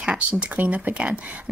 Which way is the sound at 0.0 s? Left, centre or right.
Centre.